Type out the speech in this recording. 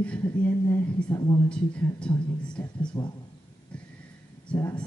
At the end there is that 1 and 2 count timing step as well. So that's